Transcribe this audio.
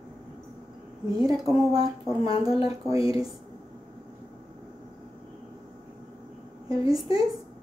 Mira cómo va formando el arco iris. ¿Ya viste?